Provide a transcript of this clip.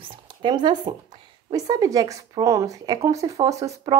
Temos assim, os subject pronouns é como se fossem os